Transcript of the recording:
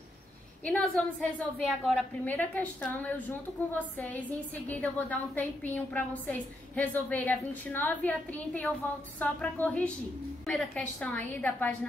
E nós vamos resolver agora a primeira questão, eu junto com vocês, e em seguida eu vou dar um tempinho para vocês resolverem a 29 e a 30 e eu volto só para corrigir. Primeira questão aí da página